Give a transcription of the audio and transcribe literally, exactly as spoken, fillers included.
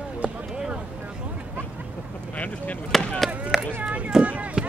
I understand what you meant, but it wasn't what you meant.